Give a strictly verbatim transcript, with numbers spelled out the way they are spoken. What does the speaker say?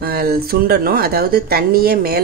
சுண்டணும். அதாவது தண்ணியே மேலே.